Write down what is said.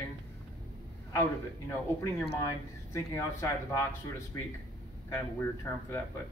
Out of it, you know, opening your mind, thinking outside the box, so to speak. Kind of a weird term for that, but.